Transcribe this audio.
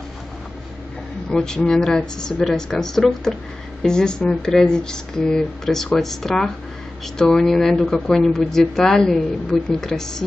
Очень мне нравится собирать конструктор. Единственное, периодически происходит страх, что не найду какой-нибудь детали и будет некрасиво.